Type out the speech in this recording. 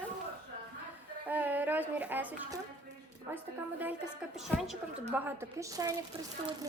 Розмір есочка. Ось така моделька з капюшончиком. Тут багато кишеньок присутніх.